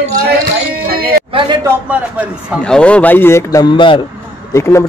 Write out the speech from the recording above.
मैंने टॉप मारा पर। ओ भाई एक नंबर, एक नंबर।